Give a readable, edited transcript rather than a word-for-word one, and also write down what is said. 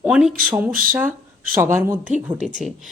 অনেক সমস্যা সবার মধ্যেই ঘটেছে।